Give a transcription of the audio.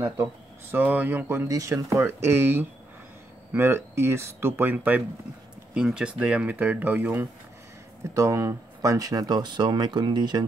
Na to. So, yung condition for A is 2.5 inches diameter daw yung itong punch na to. So, may condition.